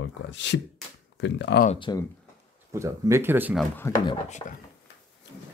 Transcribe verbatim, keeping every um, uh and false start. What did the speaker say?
거야. 십. 근데 아, 지금 보자. 몇 캐럿인가 한번 확인해 봅시다.